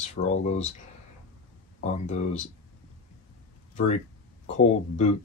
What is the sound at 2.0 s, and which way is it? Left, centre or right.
Speech, left.